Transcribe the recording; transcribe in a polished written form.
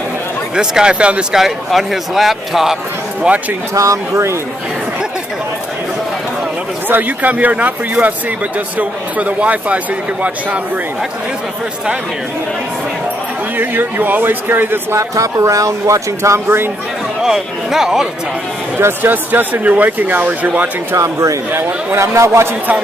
This guy found this guy on his laptop watching Tom Green. So you come here not for UFC, but just for the Wi-Fi so you can watch Tom Green. Actually, this is my first time here. You always carry this laptop around watching Tom Green? Oh, not all the time. Just in your waking hours, you're watching Tom Green. Yeah, when I'm not watching Tom